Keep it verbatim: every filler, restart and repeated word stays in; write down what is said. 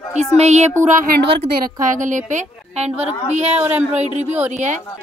इसमें ये पूरा हैंडवर्क दे रखा है गले पे, हैंडवर्क भी है और एम्ब्रॉयडरी भी हो रही है।